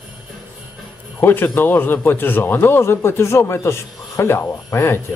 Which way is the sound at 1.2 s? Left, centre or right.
Left.